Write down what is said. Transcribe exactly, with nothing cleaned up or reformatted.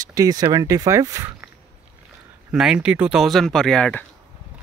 T seventy five ninety two thousand per yard.